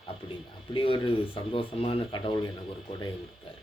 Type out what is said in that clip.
அப்படி ஒரு சந்தோஷமான கடவுள் எனக்கு ஒரு கொடையை கொடுத்தாரு.